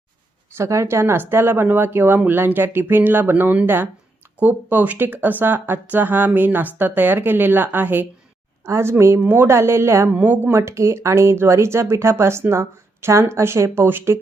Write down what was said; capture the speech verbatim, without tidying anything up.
सकाळच्या नाश्त्याला बनवा किंवा मुलांच्या टिफिनला बनवून द्या. खूप पौष्टिक असा आजचा हा मी नाश्ता तयार केलेला आहे. आज मी मोड आलेल्या मूग मटकी आणि ज्वारीच्या पिठापासनं छान असे पौष्टिक.